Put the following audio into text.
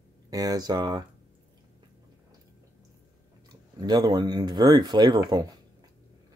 as the other one, and very flavorful.